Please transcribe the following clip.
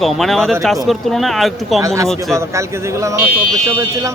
কম, মানে আমাদের চাঁচকৈড় তুলনায় আর একটু কম মনে হচ্ছে। কালকে যেগুলো আমরা 2400 বেচছিলাম।